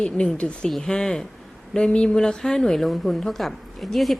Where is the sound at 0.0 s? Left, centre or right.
Centre.